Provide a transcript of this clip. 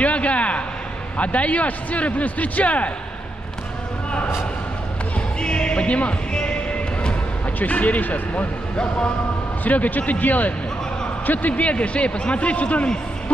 Серега! Отдаешь, Серый, блин, встречай! Поднимай. А что, серии сейчас можно? Серега, что ты делаешь, блин? Что ты бегаешь? Эй, посмотри, что там.